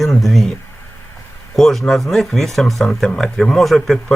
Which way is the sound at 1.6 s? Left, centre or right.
Centre.